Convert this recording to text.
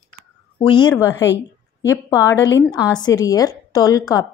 உயிர்வகை. இப்பாடலின் ஆசிரியர் தொல்காப்பியர்.